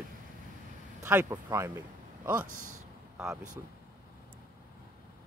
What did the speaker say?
Type of primate? Us, obviously.